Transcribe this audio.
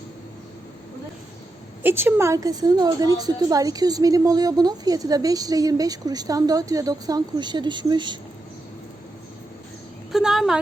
Eçim markasının organik sütü var. 200 milim oluyor. Bunun fiyatı da 5 lira 25 kuruştan 4 lira 90 kuruşa düşmüş. Pınar.